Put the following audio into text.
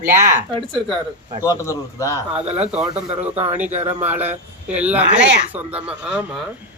படிச்சிருக்காரு. தோட்டத்தூர் இருக்குதா? அதெல்லாம் தோட்டம் தரவு, காணிக்கரை, மலை எல்லாமே சொந்தமா. ஆமா.